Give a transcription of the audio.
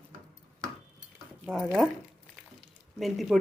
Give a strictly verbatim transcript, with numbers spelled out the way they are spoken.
బాగా మెంతి పొడి.